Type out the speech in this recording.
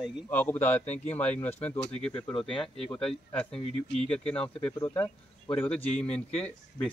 आपको बता देते हैं कि हमारी यूनिवर्सिटी में दो तरीके के पेपर होते हैं। एक होता है SMVDU करके नाम से पेपर होता है और एक होता है JEE main के बेस।